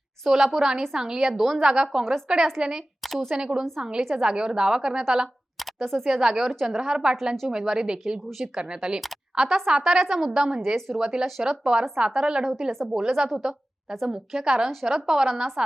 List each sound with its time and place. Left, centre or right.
0.3 s speech: centre
1.3 s speech: centre
1.6 s speech: centre
5.8 s speech: centre
10.8 s speech: centre
11.0 s speech: centre